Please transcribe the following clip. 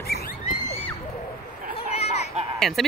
Let me